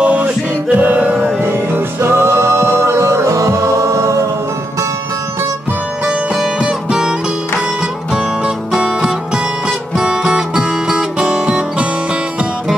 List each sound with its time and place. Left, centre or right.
0.0 s music: right
0.7 s chant: right
1.4 s music: right
6.0 s music: centre
8.7 s music: centre